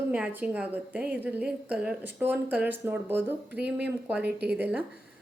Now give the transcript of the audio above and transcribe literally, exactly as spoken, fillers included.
Matching ಆಗುತ್ತೆ. ಇದರಲ್ಲಿ colour, stone colours ನೋಡ್ಬೋದು. ಪ್ರೀಮಿಯಂ ಕ್ವಾಲಿಟಿ ಇದೆಲ್ಲ.